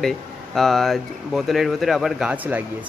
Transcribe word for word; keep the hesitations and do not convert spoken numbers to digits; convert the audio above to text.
আহ, বোতলের ভেতরে আবার গাছ লাগিয়েছে।